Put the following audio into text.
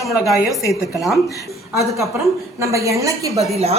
மிளகாயோ சேர்த்துக்கலாம். அதுக்கப்புறம் நம்ம எண்ணெய்க்கு பதிலாக